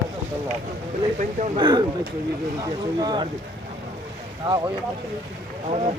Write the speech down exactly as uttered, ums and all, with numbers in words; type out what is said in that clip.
એટલે પંચાવન ભાઈ, છવ્વીસો રૂપિયા, છવ્વીસો હાર્દિક. હા, હોય.